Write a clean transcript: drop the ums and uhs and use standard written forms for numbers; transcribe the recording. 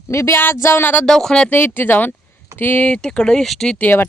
मी बी आज जाऊन आता दवाखान्यात येते जाऊन, ती तिकडं इष्टी येते.